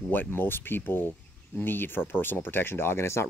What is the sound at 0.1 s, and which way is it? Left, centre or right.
Speech, left.